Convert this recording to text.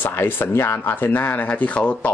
สายสัญญาณ antenna นะฮะที่เขาต่อ